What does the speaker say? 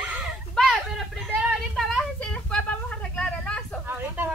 Vaya, pero primero ahorita bájese y después vamos a arreglar el lazo. Ahorita.